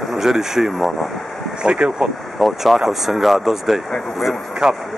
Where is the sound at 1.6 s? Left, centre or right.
Right.